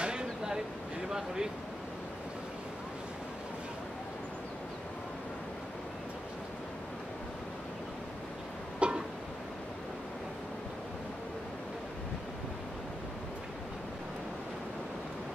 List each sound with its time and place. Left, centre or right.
0.0 s a sound: centre
1.0 s speech: centre
8.7 s music: centre